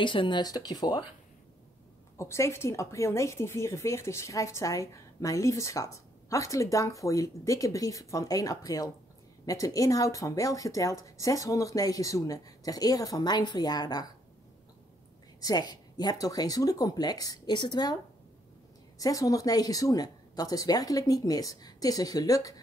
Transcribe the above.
Lees een stukje voor. Op 17 april 1944 schrijft zij: Mijn lieve schat, hartelijk dank voor je dikke brief van 1 april. Met een inhoud van welgeteld 609 zoenen ter ere van mijn verjaardag. Zeg, je hebt toch geen zoenencomplex, is het wel? 609 zoenen, dat is werkelijk niet mis. Het is een geluk.